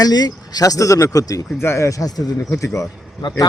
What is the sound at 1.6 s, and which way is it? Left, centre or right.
Speech, left.